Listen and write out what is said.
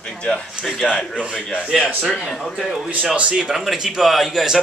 Big guy, real big guy. Yeah, certainly. Okay, well, we shall see. But I'm going to keep you guys up.